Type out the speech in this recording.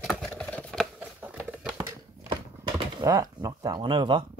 That, knocked that one over.